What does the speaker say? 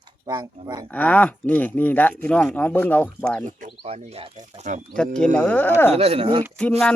วางวาง อ้าวนี่นี่ละพี่น้องเอาเบิ่งเอาบาดนี้ ผมขออนุญาตได้ไป ครับ ชัดเจนแล้วเออ ถือเลยสินะ มีทีมงาน